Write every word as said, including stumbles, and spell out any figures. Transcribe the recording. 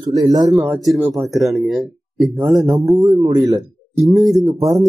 சொல்ல எல்லாருமே ஆச்சரியமா பாக்குறானுங்க. என்னால நம்பவே முடியல, இன்னும் இதுங்க பறந்து.